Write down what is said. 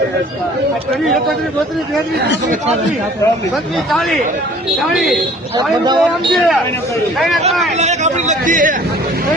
30, 31, 32, 33, 34, 35, 36, 40, 40, 40 રૂપિયા એમ છે. ત્રણે ત્રણ.